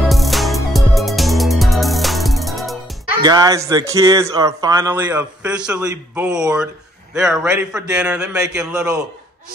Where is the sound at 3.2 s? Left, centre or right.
Centre.